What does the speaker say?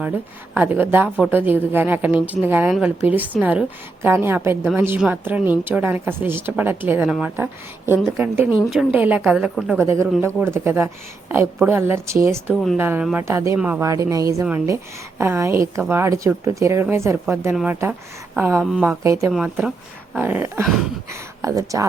వాడు అదిగో దా ఫోటో దిగుదు కానీ అక్కడ నించుంది కానీ అని వాళ్ళు పిలుస్తున్నారు. కానీ ఆ పెద్ద మనిషి మాత్రం నించోడానికి అసలు ఇష్టపడట్లేదు అనమాట. ఎందుకంటే నించుంటే ఇలా కదలకుండా ఒక దగ్గర ఉండకూడదు కదా, ఎప్పుడు అల్లరి చేస్తూ ఉండాలన్నమాట. అదే మా వాడి నైజం అండి. ఇక వాడి చుట్టూ తిరగడమే సరిపోద్ది అనమాట మాకైతే మాత్రం. అది చాలా.